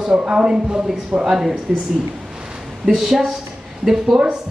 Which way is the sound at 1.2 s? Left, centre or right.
Centre.